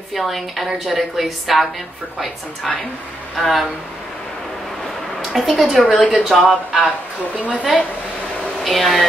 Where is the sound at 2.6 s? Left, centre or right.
Left.